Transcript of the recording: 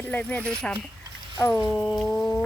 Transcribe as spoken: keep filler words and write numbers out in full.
เลยแม่ดูทำโอ้